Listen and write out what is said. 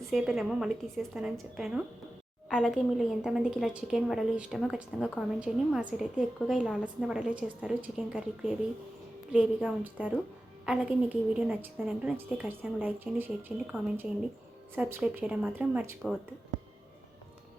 సేపేలేమో మళ్ళీ తీసేస్తానని చెప్పాను. అలాగే మీలో ఎంతమందికి ఇలా చికెన్ వడలు ఇష్టమో ఖచ్చితంగా కామెంట్ చేయండి. మా సైడ్ అయితే ఎక్కువగా ఇలా అలసంద వడలే చేస్తారు. చికెన్ కర్రీ గ్రేవీగా ఉంచుతారు. అలాగే మీకు ఈ వీడియో నచ్చిందని అంటే నచ్చితే ఖచ్చితంగా లైక్ చేయండి, షేర్ చేయండి, కామెంట్ చేయండి. సబ్స్క్రైబ్ చేయడం మాత్రం మర్చిపోవద్దు.